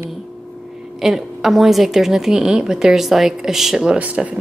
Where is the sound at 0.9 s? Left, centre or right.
Centre.